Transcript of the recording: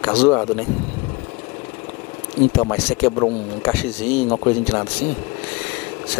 Fica zoado, né? Então, mas você quebrou um encaixezinho, uma coisinha de nada assim, você